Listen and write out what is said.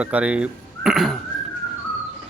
प्रकारे.